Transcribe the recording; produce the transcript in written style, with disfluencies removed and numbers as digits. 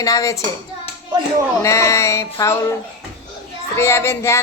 આવે છે. નહીં, ફાઉલ. શ્રેયાબેન, ધ્યાન.